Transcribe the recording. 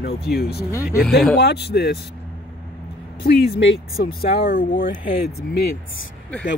No views. If they watch this, please make some sour Warheads mints that